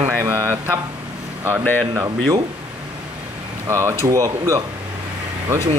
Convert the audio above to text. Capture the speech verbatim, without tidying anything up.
Này mà thắp ở đền, ở miếu, ở chùa cũng được. Nói chung.